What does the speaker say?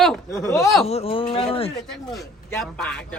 โอ้ยโอ้ย จังมืออย่าปากจะ